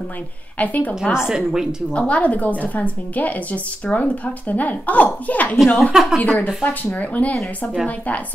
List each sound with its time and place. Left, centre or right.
0.6 s a woman's voice: left
1.1 s a woman's voice: centre
2.0 s a woman's voice: left
5.9 s a woman's voice: centre
6.6 s a woman's voice: left